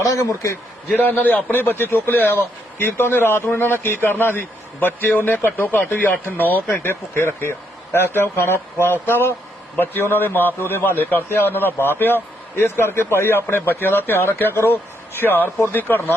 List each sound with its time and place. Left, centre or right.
0.0 s speech: left
0.9 s a man's voice: left